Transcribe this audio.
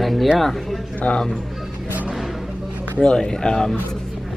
And yeah, really,